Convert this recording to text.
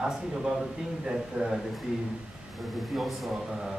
Asking about the thing that we also.